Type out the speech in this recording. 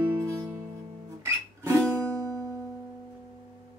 (no speech)